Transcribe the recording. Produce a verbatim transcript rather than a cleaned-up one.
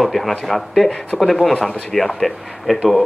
うっていう話があって、そこでボノさんと知り合って、えっと。